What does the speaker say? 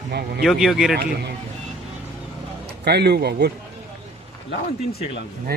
योग्य योग्य रेट. काय लिहू भाऊ, बोल. लावा ना 300 एक लावून. नाही.